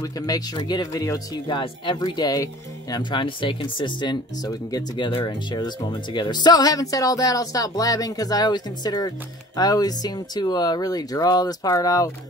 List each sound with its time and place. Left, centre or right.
0.0 s speech: centre